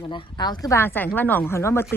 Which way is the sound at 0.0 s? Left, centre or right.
Centre.